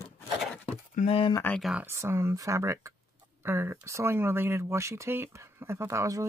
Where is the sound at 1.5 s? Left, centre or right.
Left.